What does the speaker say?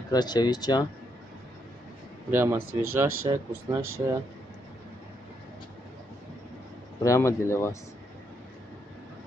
Икра чавича. Прямо свежайшая, вкуснейшая. Прямо для вас.